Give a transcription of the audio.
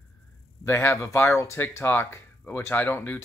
They have a viral TikTok, which I don't do.